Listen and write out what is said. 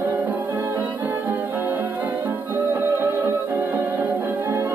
(no speech)